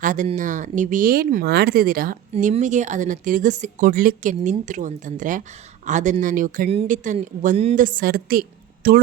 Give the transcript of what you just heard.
ಅದನ್ನು ನೀವೇನು ಮಾಡ್ತಿದ್ದೀರಾ, ನಿಮಗೆ ಅದನ್ನು ತಿರುಗಿಸಿ ಕೊಡಲಿಕ್ಕೆ ನಿಂತರು ಅಂತಂದರೆ ಅದನ್ನು ನೀವು ಖಂಡಿತ ಒಂದು ಸರ್ತಿ.